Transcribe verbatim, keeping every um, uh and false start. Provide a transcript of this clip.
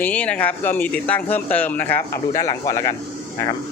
นี้นะครับก็มีติดตั้งเพิ่มเติมนะครับเอาดูด้านหลังก่อนแล้วกันนะครับ